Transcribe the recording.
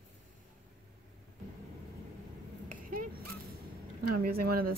Okay. Now I'm using one of the